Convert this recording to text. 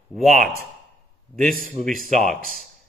What? This movie sucks.